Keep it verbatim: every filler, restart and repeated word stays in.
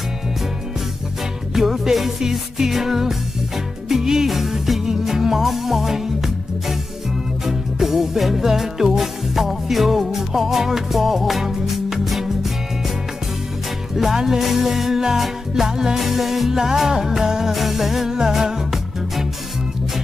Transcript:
Your face is still building my mind. Open the door of your heart for me. La la la la la la la la la la la.